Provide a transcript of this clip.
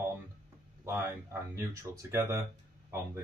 On, line and neutral together on